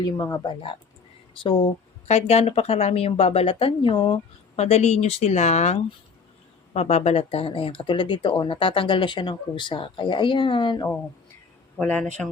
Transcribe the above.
Yung mga balat. So, kahit gaano pa karami yung babalatan nyo, madali nyo silang mababalatan. Ayan, katulad dito, oh, natatanggal na siya ng kusa. Kaya, ayan, oh, wala na siyang